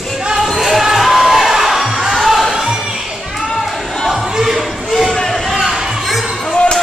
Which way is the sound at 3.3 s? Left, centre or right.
Centre.